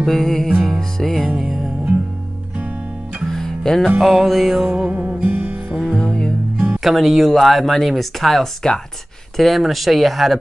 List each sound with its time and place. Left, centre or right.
0.0 s speech: centre
0.7 s music: centre
1.4 s music: centre
3.3 s music: centre
4.0 s speech: centre
4.7 s music: right
5.9 s music: left
6.8 s speech: centre